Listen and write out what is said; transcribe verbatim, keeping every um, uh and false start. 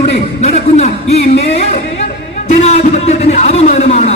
നടക്കുന്ന ഈ മേയർ ജനാധിപത്യത്തിന് അപമാനമാണ്.